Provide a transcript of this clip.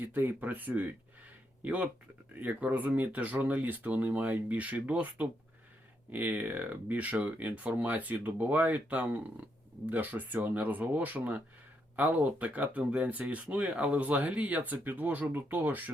Дітей працюють. І от, як ви розумієте, журналісти, вони мають більший доступ і більше інформації добувають там, де щось цього не розголошено. Але от така тенденція існує. Але взагалі я це підвожу до того, що